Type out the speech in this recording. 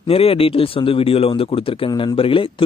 நிறைய டீட்டெயில்ஸ் வந்து வீடியோவில் வந்து கொடுத்துருக்காங்க நண்பர்களே.